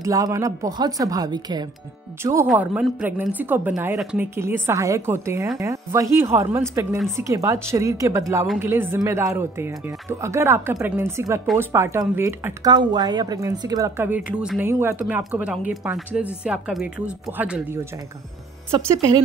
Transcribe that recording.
बदलाव आना बहुत स्वाभाविक है। जो हार्मोन प्रेगनेंसी को बनाए रखने के लिए सहायक होते हैं, वही हार्मोन्स प्रेगनेंसी के बाद शरीर के बदलावों के लिए जिम्मेदार होते हैं। तो अगर आपका प्रेगनेंसी के बाद पोस्टपार्टम वेट अटका हुआ है या प्रेगनेंसी के बाद आपका वेट लूज नहीं हुआ है, तो मैं आपको बताऊंगी ये 5 चीजें जिससे आपका वेट लूज बहुत जल्दी हो जाएगा। सबसे पहले।